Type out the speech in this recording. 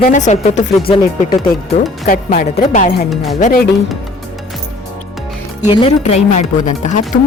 ಇದನ್ನು ಸ್ವಲ್ಪ ಹೊತ್ತು ಫ್ರಿಜ್ಜಲ್ಲಿ ಇಟ್ಬಿಟ್ಟು ತೆಗೆದು ಕಟ್ ಮಾಡಿದ್ರೆ ಬಾಳೆಹಣ್ಣಿನ ಹಲ್ವ ರೆಡಿ. ಎಲ್ಲರೂ ಟ್ರೈ ಮಾಡ್ಬೋದಂತಹ ತುಂಬ.